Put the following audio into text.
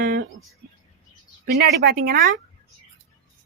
பின்னாடி பார்த்தீங்கன்னா.